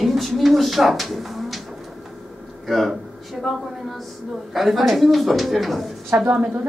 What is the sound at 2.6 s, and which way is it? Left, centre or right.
Speech, centre.